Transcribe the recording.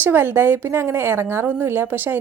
പക്ഷെ വലുതായ പിന്നെ അങ്ങനെ ഇറങ്ങാറൊന്നുമില്ല. പക്ഷെ.